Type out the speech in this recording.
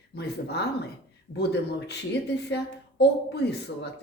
Ми з вами будемо вчитися описувати.